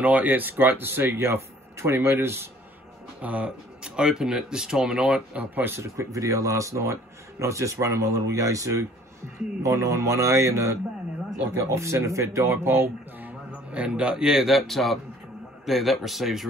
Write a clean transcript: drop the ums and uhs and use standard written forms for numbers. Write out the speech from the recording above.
Night, yeah, it's great to see 20 metres open at this time of night. I posted a quick video last night, and I was just running my little Yaesu 991A and a like an off-center fed dipole, and yeah, that receives.